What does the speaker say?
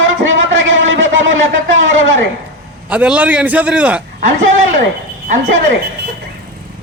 ಶ್ರೀಮಂತರಾಗೆ ಉಳಿಬೇಕು ಅನ್ನೋ ಲೆಕ್ಕಕ್ಕ ಅವ್ರು ಅದಾರಿ. ಅದೆಲ್ಲರಿಗೆ ಅನ್ಸದ್ರಿ ಇದು. ಅನ್ಸದಲ್ರಿ, ಅನ್ಸದ್ರಿ.